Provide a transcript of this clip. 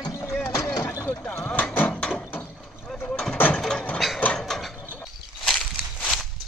கட்ட சொல்லிட்டான்.